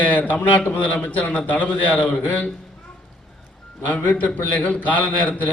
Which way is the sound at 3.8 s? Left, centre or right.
Left.